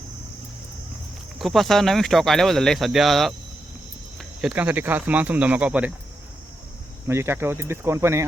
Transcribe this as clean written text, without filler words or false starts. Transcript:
खूप असा नवीन स्टॉक आल्यावर झाला आहे सध्या. शेतकऱ्यांसाठी खास मान्सून धमाका ऑफर आहे, म्हणजे ट्रॅक्टरवरती डिस्काउंट पण आहे.